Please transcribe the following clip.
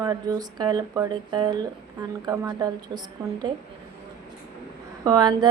Juice కాయలు, పొడికాయలు, కనకమటాలు చూసుకుంటే 100.